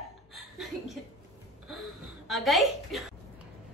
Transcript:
Agay?